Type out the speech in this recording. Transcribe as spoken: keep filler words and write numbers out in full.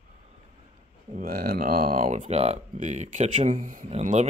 Then uh, we've got the kitchen and living.